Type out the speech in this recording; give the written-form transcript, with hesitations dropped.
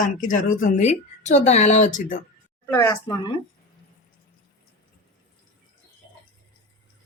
దానికి జరుగుతుంది. చూద్దాం ఎలా వచ్చిద్దో. వేస్తున్నాను.